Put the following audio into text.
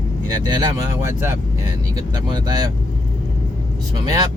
Hindi natin alam mga WhatsApp. Yan, ikot na muna tayo. Tapos mamaya,